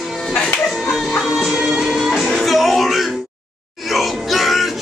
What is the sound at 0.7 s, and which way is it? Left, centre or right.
Music, centre.